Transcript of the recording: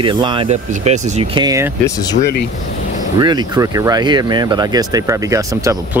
Get it lined up as best as you can. This is really, really crooked right here, man, but I guess they probably got some type of plug.